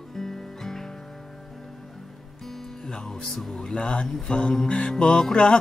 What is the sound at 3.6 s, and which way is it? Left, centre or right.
Music, left.